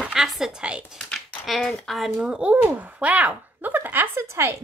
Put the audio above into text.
Acetate. And I'm, oh, wow, look at the acetate.